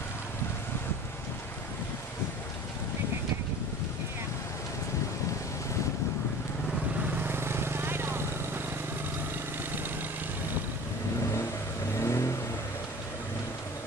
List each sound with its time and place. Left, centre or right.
7.2 s vehicle: right
12.0 s vehicle: left